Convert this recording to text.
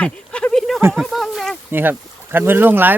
พาพี่น้องมาเบิ่งแหน่ นี่ครับคันเพิ่นลงหลาย